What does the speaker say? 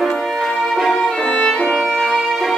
(no speech)